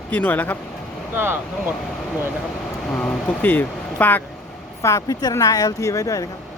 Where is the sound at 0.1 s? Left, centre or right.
Left.